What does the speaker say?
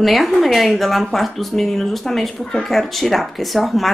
Nem arrumei ainda lá no quarto dos meninos, justamente porque eu quero tirar, porque se eu arrumar